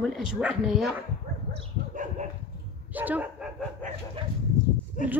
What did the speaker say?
الأجواء هنايا، شفتوا.